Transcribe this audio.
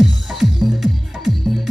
(no speech)